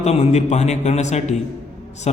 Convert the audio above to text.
मंदिर पाहणी करण्यासाठी.